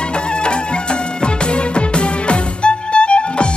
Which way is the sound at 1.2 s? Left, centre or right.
Left.